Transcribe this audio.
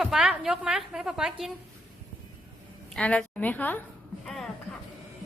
ป๊าป๊ายกมาไปให้ป๊าป๊ากิน อ่ะแล้วใช่ไหมคะ ค่ะ